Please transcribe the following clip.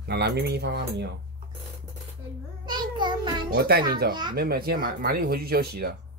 拿来咪咪发发咪哦。那个玛丽，我带你走，没有没有，今天玛丽回去休息了。